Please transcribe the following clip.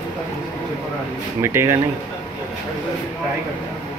मिटेगा नहीं।